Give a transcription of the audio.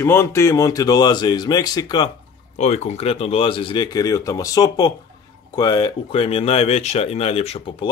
Monti dolaze iz Meksika, ovi konkretno dolaze iz rijeke Rio Tamasopo, u kojem je najveća i najljepša populacija.